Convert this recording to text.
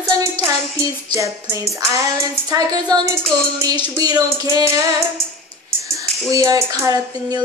On your timepiece, jet planes, islands, tigers on your gold leash, we don't care. We aren't caught up in your